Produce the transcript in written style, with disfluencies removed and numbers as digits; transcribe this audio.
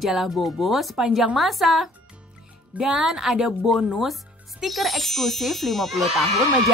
Majalah Bobo sepanjang masa. Dan ada bonus stiker eksklusif 50 tahun.